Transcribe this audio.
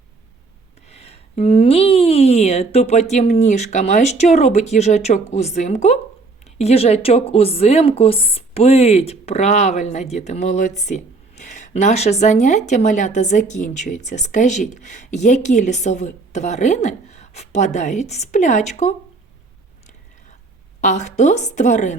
Ні, тупотім ніжками. А що робить їжачок узимку? Їжачок узимку спить. Правильно, діти, молодці. Наше заняття, малята, закінчується. Скажіть, які лісові тварини впадають в сплячку? А хто з тварин